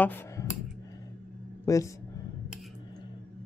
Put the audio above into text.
Off with.